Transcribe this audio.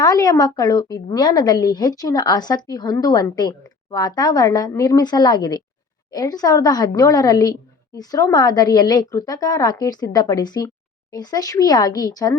ಶಾಲೆಯ ಮಕ್ಕಳು ವಿಜ್ಞಾನದಲ್ಲಿ ಹೆಚ್ಚಿನ ಆಸಕ್ತಿ ಹೊಂದುವಂತೆ ವಾತಾವರಣ ನಿರ್ಮಿಸಲಾಗಿದೆ. 2017ರಲ್ಲಿ ಇಸ್ರೋ ಮಾದರಿಯಲ್ಲೇ ಕೃತಕ ರಾಕೆಟ್ ಸಿದ್ಧಪಡಿಸಿ ಯಶಸ್ವಿಯಾಗಿ.